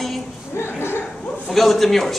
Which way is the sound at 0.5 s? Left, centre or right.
Left.